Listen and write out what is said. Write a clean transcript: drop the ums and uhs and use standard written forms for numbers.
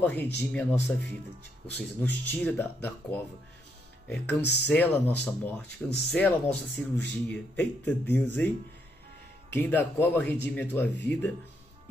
Redime a nossa vida, ou seja, nos tira da cova, cancela a nossa morte, cancela a nossa cirurgia. Eita Deus, hein? Quem da cova redime a tua vida.